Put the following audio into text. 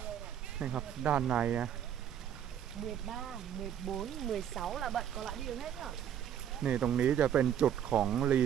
นี่ครับด้านในนะ 13, 14, 16 là bận, còn lại đi được hết nhá. นี่ตรงนี้จะเป็นจุดของรี